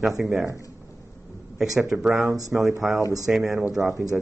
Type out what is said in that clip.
Nothing there, except a brown, smelly pile of the same animal droppings I'd